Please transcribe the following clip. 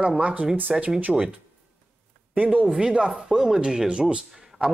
Marcos 27, 28. Tendo ouvido a fama de Jesus, a